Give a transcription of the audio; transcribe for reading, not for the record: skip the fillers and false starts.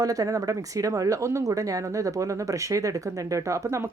അതുപോലെ തന്നെ നമ്മുടെ മിക്സിയുടെ മുകളിൽ ഒന്നും കൂടെ ഞാനൊന്ന് ഇതുപോലെ ഒന്ന് ബ്രഷ് ചെയ്തെടുക്കുന്നുണ്ട് കേട്ടോ. അപ്പോൾ നമുക്ക്